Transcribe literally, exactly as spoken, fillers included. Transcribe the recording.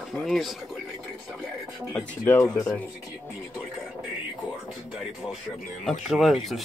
Вниз, от себя убирать. Открываются.